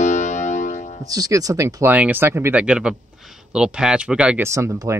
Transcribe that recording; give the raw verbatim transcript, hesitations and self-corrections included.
Let's just get something playing. It's not gonna be that good of a little patch, but we gotta get something playing.